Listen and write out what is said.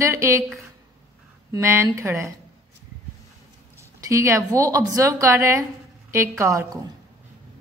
इधर एक मैन खड़ा है, ठीक है, वो ऑब्जर्व कर रहा है एक कार को।